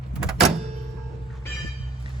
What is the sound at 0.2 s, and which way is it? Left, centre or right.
Door, centre.